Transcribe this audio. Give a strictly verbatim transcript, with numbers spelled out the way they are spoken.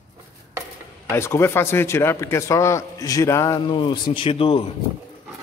A escova é fácil retirar porque é só girar no sentido.